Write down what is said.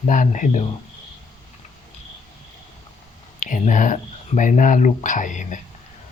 ด้านให้ดู เห็นนะฮะใบหน้ารูปไข่เนี่ย